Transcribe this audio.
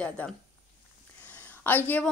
ज़्यादा। और ये वो।